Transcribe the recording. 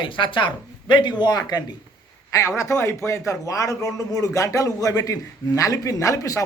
సచ్చారు, బయటికి పోకండి. వ్రతం అయిపోయేంత వరకు వాడు 2-3 గంటలు ఊగబెట్టి నలిపి నలిపి.